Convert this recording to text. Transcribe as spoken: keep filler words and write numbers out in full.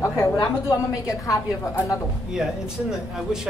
Okay, what I'm gonna do, I'm gonna make you a copy of a, another one. Yeah, it's in the, I wish.